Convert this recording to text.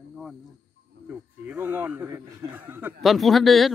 Ngon. Chụp chỉ có ngon rồi. Toàn Full HD hết.